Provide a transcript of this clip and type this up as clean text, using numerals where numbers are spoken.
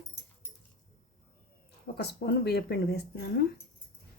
ఒక స్పూన్ బియ్యపిండి వేస్తున్నాను.